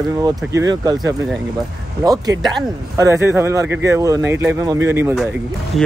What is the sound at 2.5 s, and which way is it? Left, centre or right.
Speech, centre.